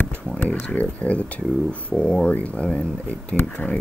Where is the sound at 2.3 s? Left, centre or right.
Left.